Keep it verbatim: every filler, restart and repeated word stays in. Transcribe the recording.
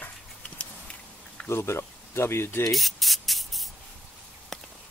A little bit of W D.